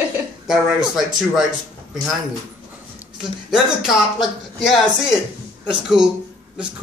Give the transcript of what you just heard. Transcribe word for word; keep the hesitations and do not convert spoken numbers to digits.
That right was like two rights behind me. There's a cop. Like, yeah, I see it. That's cool. That's cool.